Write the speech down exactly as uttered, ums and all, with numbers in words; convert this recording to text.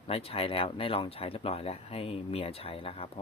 ได้ใช้แล้วได้ลองใช้เรียบร้อยแล้วให้เมียใช้แล้วครับ